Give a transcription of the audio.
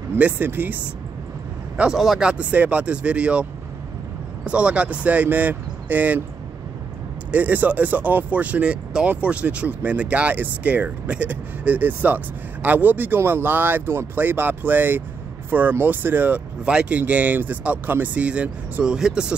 Missing piece. That's all I got to say about this video. That's all I got to say, man. And it's an unfortunate, the unfortunate truth, man. The guy is scared, man. It sucks. I will be going live doing play-by-play for most of the Viking games this upcoming season. So hit the